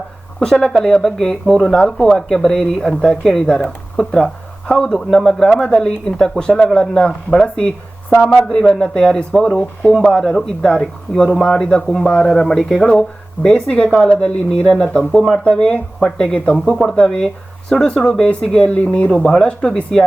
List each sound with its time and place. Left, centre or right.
0.3 s speech: centre; by 19.1 s left
19.1 s speech: centre